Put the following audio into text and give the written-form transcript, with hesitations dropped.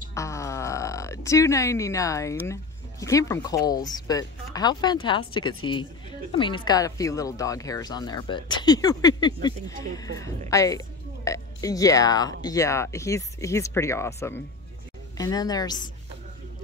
$2.99. He came from Kohl's, but how fantastic is he? I mean, he's got a few little dog hairs on there, but nothing tape won't fix. Yeah, he's pretty awesome. And then there's